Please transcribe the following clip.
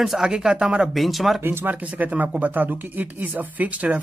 Friends आगे का आता है हमारा बेंचमार्क। बेंचमार्क किसे कहते हैं मैं आपको बता दूं कि it is a fixed.